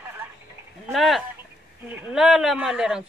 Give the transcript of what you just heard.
ल ल ल, म लिएर आउँछु।